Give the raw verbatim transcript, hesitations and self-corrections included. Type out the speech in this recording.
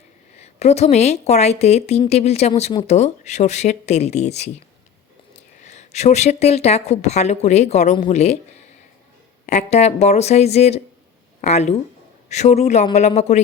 প্রথমে কড়াইতে তিন টেবিল চামচ মতো সর্ষের তেল দিয়েছি। সর্ষের তেলটা খুব ভালো করে গরম হলে একটা বড় সাইজের আলু সরু লম্বা লম্বা করে।